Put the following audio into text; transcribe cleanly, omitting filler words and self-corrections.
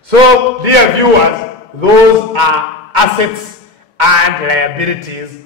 So, dear viewers, those are assets and liabilities.